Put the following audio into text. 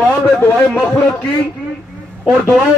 पे दुआएं मगफिरत की और दुआएं।